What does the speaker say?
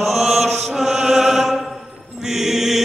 Naše.